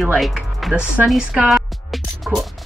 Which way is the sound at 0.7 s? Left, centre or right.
Right.